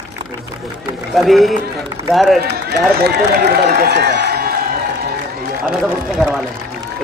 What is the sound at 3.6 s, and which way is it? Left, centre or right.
Speech, right.